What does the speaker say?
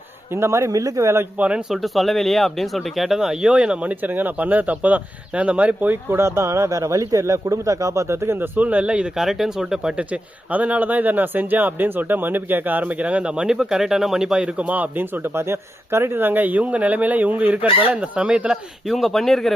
இந்த மாதிரி மில்லுக்கு வேலைக்கு போறேன்னு சொல்லிட்டு சொல்லவே இல்லையே அப்படின்னு சொல்லிட்டு கேட்டதும், ஐயோ என்னை மன்னிச்சிருங்க, நான் பண்ணது தப்பு தான், நான் இந்த மாதிரி போய் கூடாதான், ஆனால் வேற வழி தெரியல, குடும்பத்தை காப்பாற்றுறதுக்கு இந்த சூழ்நிலையில இது கரெக்டுன்னு சொல்லிட்டு பட்டுச்சு, அதனால தான் இதை நான் செஞ்சேன் அப்படின்னு சொல்லிட்டு மன்னிப்பு கேட்க ஆரம்பிக்கிறாங்க. இந்த மன்னிப்பு கரெக்டான மன்னிப்பா இருக்குமா அப்படின்னு சொல்லிட்டு பார்த்தீங்கன்னா கரெக்டு தாங்க. இவங்க நிலைமையில இவங்க இருக்கிறதால இந்த சமயத்துல இவங்க பண்ணியிருக்கிற